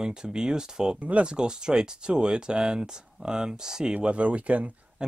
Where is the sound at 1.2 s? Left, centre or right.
Right.